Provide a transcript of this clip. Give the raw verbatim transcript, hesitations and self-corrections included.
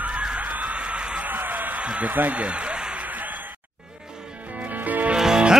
Thank you, thank you.